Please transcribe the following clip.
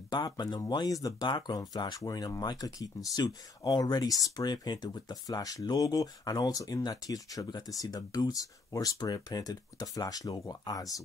Batman, then why is the background Flash wearing a Michael Keaton suit already spray painted with the Flash logo? And also in that teaser trailer we got to see the boots were spray painted with the Flash logo as